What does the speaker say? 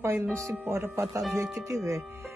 Ele não se importa, pode estar do jeito que tiver.